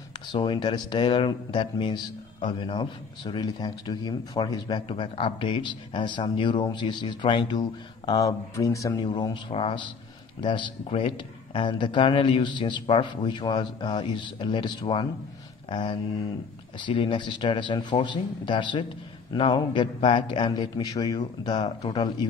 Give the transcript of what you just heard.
So Interstellar, that means Abhinav. So really thanks to him for his back-to-back updates and some new ROMs. He's trying to bring some new ROMs for us. That's great. And the kernel used Sparf, which was is the latest one, and SELinux status enforcing. That's it. Now get back and let me show you the total.